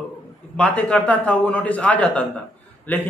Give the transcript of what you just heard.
बातें करता था वो नोटिस आ जाता था। लेकिन।